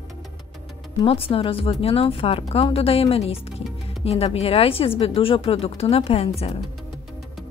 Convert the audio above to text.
Mocno rozwodnioną farbką dodajemy listki. Nie nabierajcie zbyt dużo produktu na pędzel.